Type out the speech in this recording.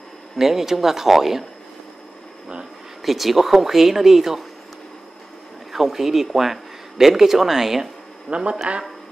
Nếu như chúng ta thổi thì chỉ có không khí nó đi thôi, không khí đi qua đến cái chỗ này nó mất áp.